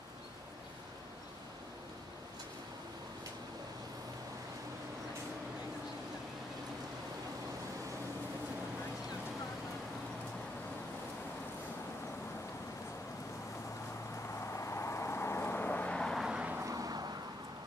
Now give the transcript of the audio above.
(no speech)